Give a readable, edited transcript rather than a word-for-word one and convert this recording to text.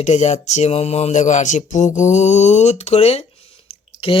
হেঁটে যাচ্ছে মাম্মাম, দেখো, আর সে পুকুত করে খেয়ে।